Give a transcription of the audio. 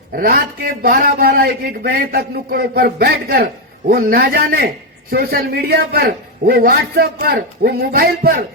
रात के 12-12, 1-1 बजे तक नुक्कड़ों पर बैठकर वो ना जाने सोशल मीडिया पर, वो व्हाट्सएप पर, वो मोबाइल पर।